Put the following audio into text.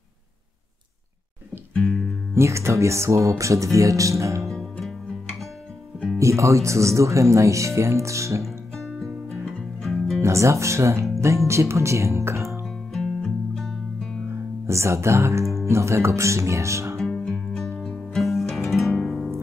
Niech Tobie słowo przedwieczne i Ojcu z Duchem Najświętszym na zawsze będzie podzięka za dar nowego przymierza.